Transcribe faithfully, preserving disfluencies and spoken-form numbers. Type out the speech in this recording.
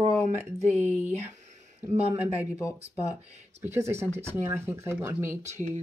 From the mum and baby box, but it's because they sent it to me and I think they wanted me to.